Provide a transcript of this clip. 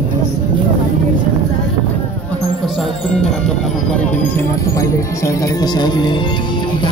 तपाईँको सहयोग कुनै राम्रो काममा परेको छैन। तपाईँले सहयोग गरेको सहयोगले।